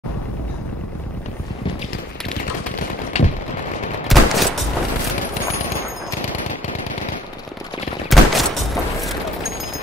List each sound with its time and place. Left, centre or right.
3.1 s a sound: centre
4.1 s gunshot: centre
8.1 s fusillade: centre